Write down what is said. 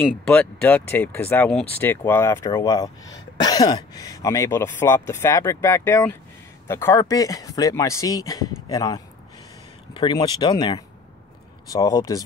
But duct tape, because that won't stick well after a while. I'm able to flop the fabric back down, the carpet, flip my seat, and I'm pretty much done there. So I hope this